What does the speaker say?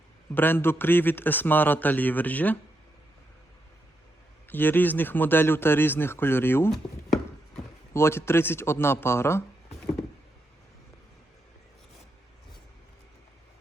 Бренду Crivit, Esmara та Livergy. Є різних моделів та різних кольорів. В лоті 31 пара.